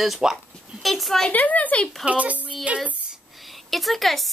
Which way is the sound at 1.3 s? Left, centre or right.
Left.